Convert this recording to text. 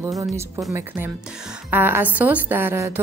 Низ пур мекунем. Асос дар.